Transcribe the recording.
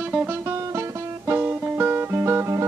(no speech)